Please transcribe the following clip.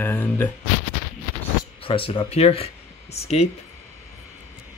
And just press it up here, escape.